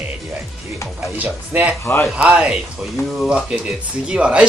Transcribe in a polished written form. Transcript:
リライ TV 今回は以上ですね。はい。はい。というわけで次は来